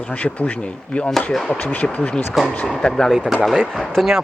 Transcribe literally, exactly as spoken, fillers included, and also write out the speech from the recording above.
Zaczął się później i on się oczywiście później skończy i tak dalej, i tak dalej, to nie ma.